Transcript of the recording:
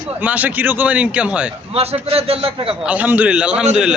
মাসে কি রকমের ইনকাম হয়? মাসে প্রায় 1.5 লাখ টাকা পাওয়া। আলহামদুলিল্লাহ, আলহামদুলিল্লাহ।